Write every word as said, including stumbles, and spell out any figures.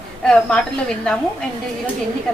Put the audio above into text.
ఆ, మాటల్లో విందాము. అండ్ ఈరోజు ఎన్ని.